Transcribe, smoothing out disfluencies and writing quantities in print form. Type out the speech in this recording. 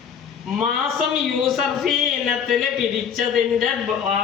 മാസം യൂസർ ഫീ ഇനത്തിൽ പിരിച്ചതിന്റെ.